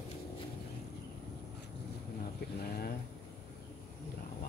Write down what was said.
Malapit na. Ilawan.